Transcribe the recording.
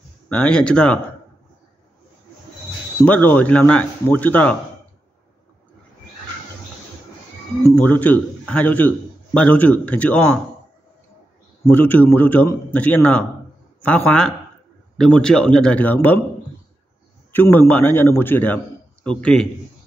Đấy, hiện chữ tờ. Mất rồi thì làm lại một chữ tờ, một dấu trừ, hai dấu trừ, ba dấu trừ thành chữ O, một dấu trừ, một dấu chấm là chữ N. Phá khóa được 1 triệu nhận giải thưởng, bấm. Chúc mừng bạn đã nhận được 1 triệu điểm. Ok.